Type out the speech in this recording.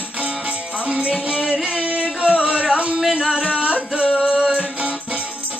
Ամէն երեք օր, ամէն առատ օր։